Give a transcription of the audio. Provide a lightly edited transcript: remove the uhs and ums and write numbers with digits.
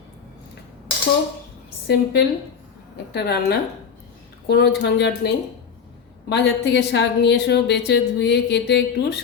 খুব সিম্পল একটা রান্না, কোনো ঝঞ্ঝাট নেই। বাজার থেকে শাক নিয়ে এসো, বেছে ধুয়ে কেটে একটু।